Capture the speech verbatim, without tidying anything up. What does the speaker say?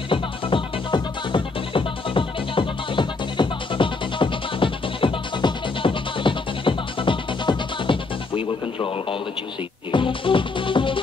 We will control all that you see here.